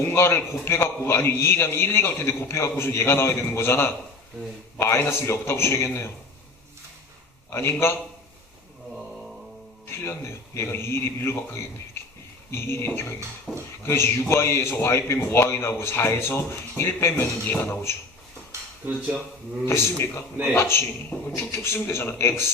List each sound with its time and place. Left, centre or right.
0.1 s a man's voice: left
7.5 s a man's voice: left
9.8 s a man's voice: left
13.5 s speech: centre
13.8 s a man's voice: left
19.6 s a man's voice: left